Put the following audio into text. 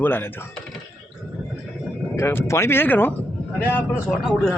બોલા તો પાણી પીએ કરો. અરે, આપણે સોટા ઉડે.